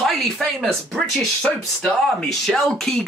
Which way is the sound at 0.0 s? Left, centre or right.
Centre.